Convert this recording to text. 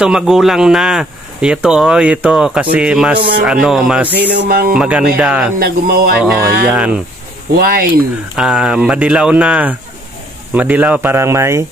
Ito magulang na. Ito oh, ito kasi mas ano, mas maganda. Na gumawa Oo, ng yan. Wine. Madilaw na. Madilaw, parang may